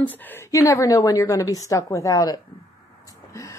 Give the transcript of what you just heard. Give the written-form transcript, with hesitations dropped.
You never know when you're going to be stuck without it.